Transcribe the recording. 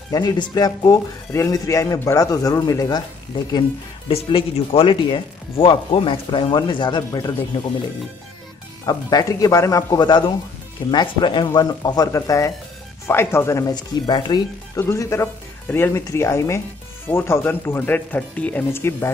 यानी डिस्प्ले आपको Realme 3i में बड़ा तो ज़रूर मिलेगा, लेकिन डिस्प्ले की जो क्वालिटी है वो आपको Max Pro M1 में ज़्यादा बेटर देखने को मिलेगी। अब बैटरी के बारे में आपको बता दूं कि Max Pro M1 offer करता है 5000 mAh की बैटरी, तो दूसरी तरफ Realme 3i में 4230 mAh की।